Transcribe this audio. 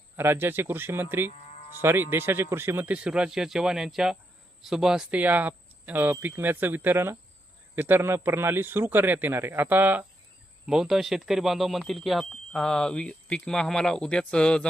राज्याचे कृषीमंत्री, सॉरी, देशाचे कृषीमंत्री शिवराज सिंह चौहान यांच्या शुभहस्ते या पीक विम्याचं वितरण वितरण प्रणाली सुरू करण्यात येणार आहे. आता बहुतांश शेतकरी बांधव म्हणतील की हा पीक विमा आम्हाला उद्याच.